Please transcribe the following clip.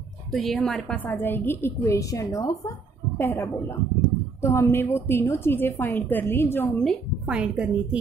तो ये हमारे पास आ जाएगी equation of parabola. तो हमने वो तीनों चीज़ें फाइंड कर ली जो हमने फाइंड करनी थी।